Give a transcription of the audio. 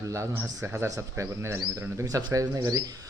अजून 1000 सबस्क्रायबर नाही झाले मित्रांनो. तुम्ही सबस्क्राईब नाही करी.